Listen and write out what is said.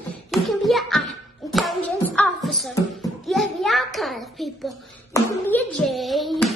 You can be an I, intelligence officer. The FBI kind of people. You can be a J.